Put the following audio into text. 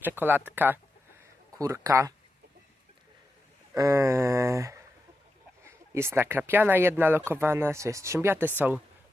Czekoladka, kurka. Jest nakrapiana jedna lokowana, są jastrzębiate są.